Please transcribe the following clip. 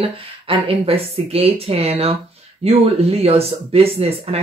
And investigating you Leo's business. And I